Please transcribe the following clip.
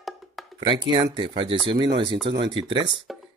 Frankie Ante falleció en 1993.